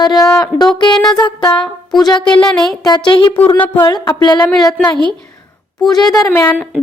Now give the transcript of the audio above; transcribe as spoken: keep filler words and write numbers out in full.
तर डोके न झाकता पूजा केल्याने त्याचेही पूर्ण फळ आपल्याला मिळत नाही. पूजेदरम्यान.